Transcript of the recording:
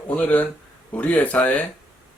오늘은 우리 회사의